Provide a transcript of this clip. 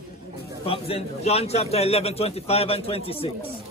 From John chapter 11, 25 and 26.